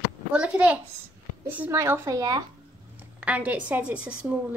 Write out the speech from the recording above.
Well, look at this. This is my offer, yeah? And it says it's a small